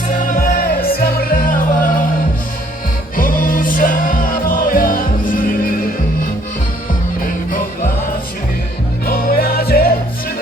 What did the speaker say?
Zabrałaś, dusza moja drży. Tylko dla ciebie, moja dziewczyno.